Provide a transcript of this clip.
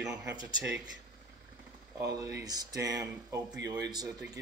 You don't have to take all of these damn opioids that they give.